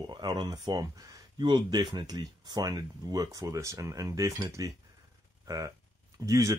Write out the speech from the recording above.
Out on the farm, you will definitely find it work for this and definitely use it.